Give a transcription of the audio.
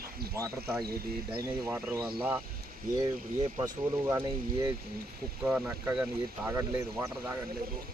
Water తాగేది. Drainage water వల్ల ఏ ఏ పశువులు కానీ, ఏ కుక్క నక్క కానీ ఏ తాగట్లేదు, వాటర్ తాగట్లేదు.